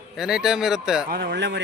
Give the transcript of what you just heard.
Any time ಇರುತ್ತೆ. ಹೌದಾ, ಒಳ್ಳೆ ಮರಿ.